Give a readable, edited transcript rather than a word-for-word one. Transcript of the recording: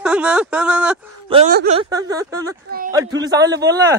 अलि ठुलो साउन्डले बोल्न।